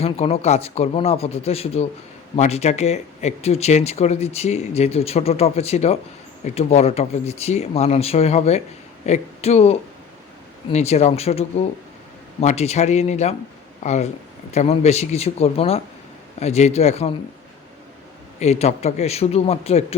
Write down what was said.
এখন কোনো কাজ করব না আপাতত, শুধু মাটিটাকে একটু চেঞ্জ করে দিচ্ছি। যেহেতু ছোট টপে ছিল, একটু বড় টপে দিচ্ছি, মানানসই হবে। একটু নিচের অংশটুকু মাটি ছাড়িয়ে নিলাম, আর তেমন বেশি কিছু করব না, যেহেতু এখন এই টপটাকে শুধুমাত্র একটু।